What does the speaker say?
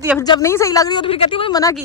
जब नहीं सही लग रही हो तो फिर कहती है मुझे मना।